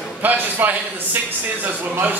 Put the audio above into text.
Purchased by him in the 60s, as were most